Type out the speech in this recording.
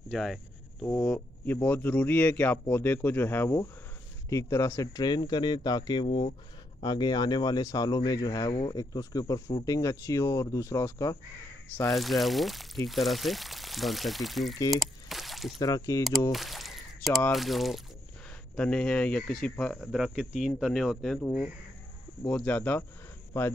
जाए। तो ये बहुत ज़रूरी है कि आप पौधे को जो है वो ठीक तरह से ट्रेन करें ताकि वो आगे आने वाले सालों में जो है वो एक तो उसके ऊपर फ्रूटिंग अच्छी हो और दूसरा उसका साइज़ जो है वो ठीक तरह से बन सके। क्योंकि इस तरह की जो चार जो तने हैं या किसी दरख्त के तीन तने होते हैं तो वो बहुत ज़्यादा फ़ायदा।